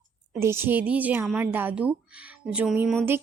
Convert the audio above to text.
দেখিয়ে দিই যে আমার দাদু জমির মধ্যে।